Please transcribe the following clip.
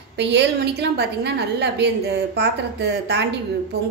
இப்போ 7 மணிக்கெலாம் பார்த்தீங்கன்னா நல்லா அப்படியே இந்த பாத்திரத்தை தாண்டி பொங்க.